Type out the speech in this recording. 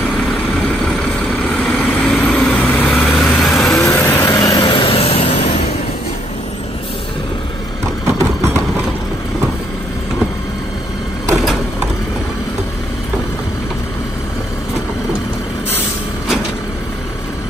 (no speech)